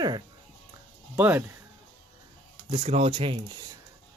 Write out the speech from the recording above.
But this can all change.